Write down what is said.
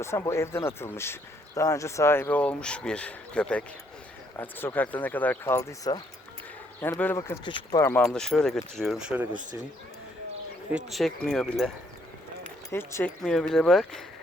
Bu evden atılmış. Daha önce sahibi olmuş bir köpek. Artık sokakta ne kadar kaldıysa. Yani böyle bakın, küçük parmağımda şöyle götürüyorum. Şöyle göstereyim. Hiç çekmiyor bile. Hiç çekmiyor bile bak.